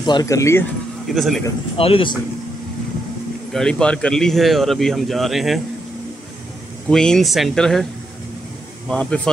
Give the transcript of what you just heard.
Park कर ली है, इधर से निकल आ इधर से गाड़ी पार्क कर ली है और अभी हम जा रहे हैं क्वीन सेंटर है वहाँ पे।